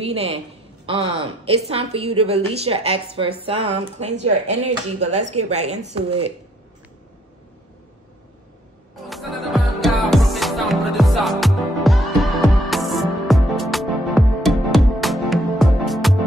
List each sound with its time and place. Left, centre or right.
0.0 s a woman's voice: right
1.4 s a woman's voice: right
9.0 s music: centre